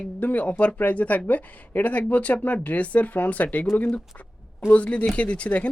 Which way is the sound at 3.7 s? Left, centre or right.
Centre.